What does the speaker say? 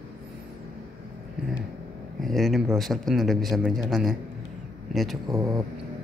Nah, jadi ini browser pun udah bisa berjalan ya. Dia cukup.